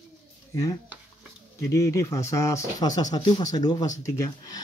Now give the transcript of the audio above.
Ya. Jadi ini fasa 1, fase 2, fase 3.